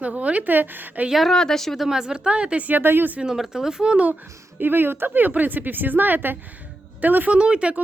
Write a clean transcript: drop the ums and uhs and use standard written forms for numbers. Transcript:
Говорити. Я рада, що ви до мене звертаєтесь. Я даю свій номер телефону, і ви його, в принципі, всі знаєте. Телефонуйте.